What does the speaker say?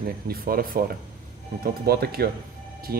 né? De fora a fora. Então tu bota aqui, ó,